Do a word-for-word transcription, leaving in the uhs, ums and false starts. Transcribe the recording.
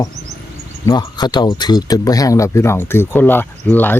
เนาะเขาเจ้าถือจนบ่แห้งแล้วพี่น้องถือคนละหลาย